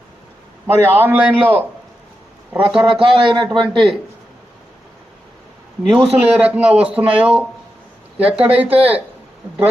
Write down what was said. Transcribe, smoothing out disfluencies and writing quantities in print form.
మరి ఆన్లైన్లో రకరకాలైనటువంటి న్యూస్లు ఏ రకంగా వస్తున్నాయో, ఎక్కడైతే.